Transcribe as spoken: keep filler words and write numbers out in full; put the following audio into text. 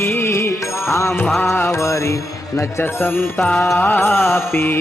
आम्हावरी नच संतापी.